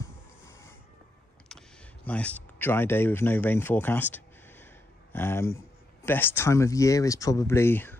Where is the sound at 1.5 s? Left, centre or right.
Centre.